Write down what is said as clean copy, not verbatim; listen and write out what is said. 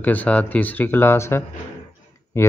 के साथ तीसरी क्लास है। ये।